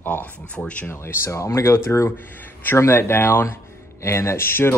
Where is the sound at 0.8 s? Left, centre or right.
Left.